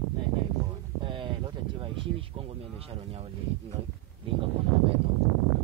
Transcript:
Na hina hi kona. Loko ta tiva hi xini xikongomelo xa rona yawo leyi nga kona la N'watsonga?